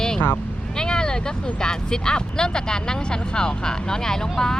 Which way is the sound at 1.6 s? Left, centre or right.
Centre.